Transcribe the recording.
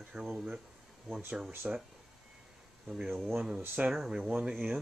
Here a little bit. One server set. There'll be a one in the center, there'll be one in the end.